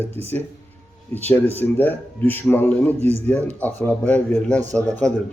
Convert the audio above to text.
İçerisinde düşmanlığını gizleyen akrabaya verilen sadakadır.